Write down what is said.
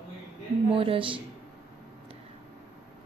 Morj.